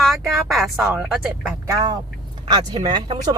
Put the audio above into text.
982 แล้วก็ 789 อาจจะเห็นไหมท่านผู้ชม